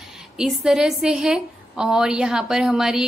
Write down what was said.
इस तरह से है। और यहाँ पर हमारी।